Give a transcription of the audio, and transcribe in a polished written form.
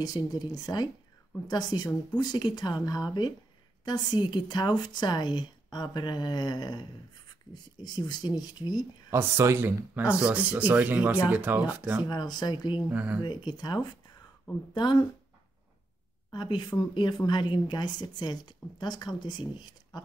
Sünderin sei und dass sie schon Buße getan habe, dass sie getauft sei, aber sie wusste nicht wie. Als Säugling, meinst du, als Säugling war sie getauft? Ja, sie war als Säugling getauft. Und dann habe ich ihr vom Heiligen Geist erzählt und das kannte sie nicht.